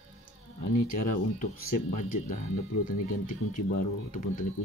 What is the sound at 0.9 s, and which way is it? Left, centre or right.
Speech, left.